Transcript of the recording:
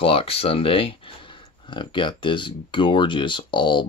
O'clock Sunday. I've got this gorgeous all